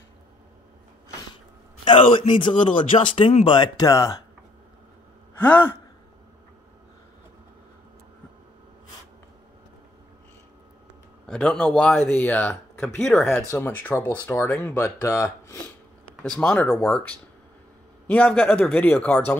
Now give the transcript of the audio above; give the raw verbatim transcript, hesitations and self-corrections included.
Oh, it needs a little adjusting, but, uh, huh? I don't know why the uh, computer had so much trouble starting, but uh, this monitor works. You know, I've got other video cards. I